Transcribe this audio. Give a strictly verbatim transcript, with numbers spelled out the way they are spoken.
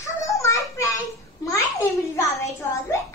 Hello my friends, my name is Rabia Chaudhry.